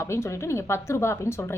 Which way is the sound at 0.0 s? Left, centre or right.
Left.